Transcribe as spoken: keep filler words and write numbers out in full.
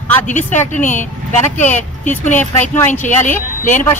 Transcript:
ఆ దివిస్ ఫ్యాక్టరీని వెనక్కి తీసుకునే ప్రయత్నం ఆయన చేయాలి. లేని పక్షంలో.